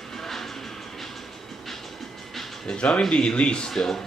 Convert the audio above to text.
They're driving the Elise still.